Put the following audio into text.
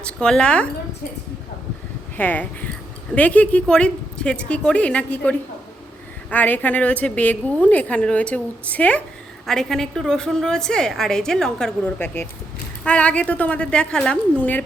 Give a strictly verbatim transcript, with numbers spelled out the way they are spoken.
কলা। হ্যাঁ, দেখি কি করি, ছেচকি করি না কি করি। আর এখানে রয়েছে বেগুন, এখানে রয়েছে উচ্ছে, আর এখানে একটু রসুন রয়েছে, আর এই যে লঙ্কার গুঁড়োর প্যাকেট। আর আগে তো তোমাদের দেখালাম নুনের।